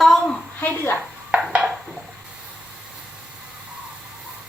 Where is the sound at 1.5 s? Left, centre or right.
Centre.